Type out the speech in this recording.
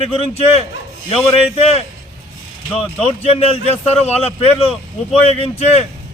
గురించి ఎవరైతే దౌర్జన్యాలు చేస్తారో వాళ్ళ పేర్లు ఉపయోగించి.